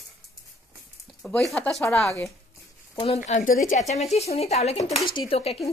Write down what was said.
বই খাতা সরা আগে। কোনো যদি চেঁচামেচি শুনি তাহলে কিন্তু বৃষ্টি তোকে কিন্তু।